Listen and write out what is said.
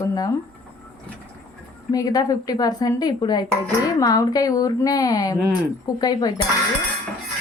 ఉందాం. మిగతా 50% ఇప్పుడు అయిపోయింది. మామిడికాయ ఊరినే కుక్ అయిపోద్ది.